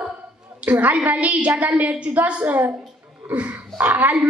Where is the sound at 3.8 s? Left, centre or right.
Right.